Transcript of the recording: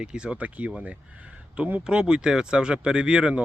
Якісь отакі вони. Тому пробуйте, це вже перевірено.